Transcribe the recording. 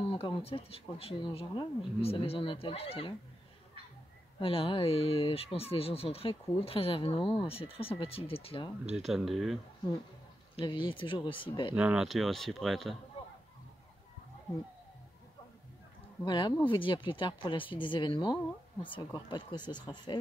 47, je crois, quelque chose dans le genre là. J'ai vu sa maison natale tout à l'heure. Voilà, et je pense que les gens sont très cool, très avenants, c'est très sympathique d'être là. Détendu. La vie est toujours aussi belle. La nature s'y prête. Voilà, bon, on vous dit à plus tard pour la suite des événements. On ne sait encore pas de quoi ce sera fait.